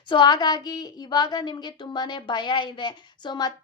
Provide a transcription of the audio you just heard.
So ಹಾಗಾಗಿ ಇವಾಗ ನಿಮಗೆ ತುಂಬಾನೇ ಭಯ ಇದೆ. ಸೊ ಮತ್ತೆ.